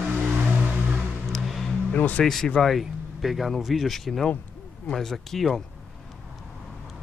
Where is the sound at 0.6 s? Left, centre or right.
Right.